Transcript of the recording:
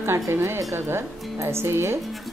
कांटे में एक अगर ऐसे ये।